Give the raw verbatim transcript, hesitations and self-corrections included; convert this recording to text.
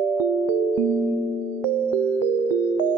(no speech)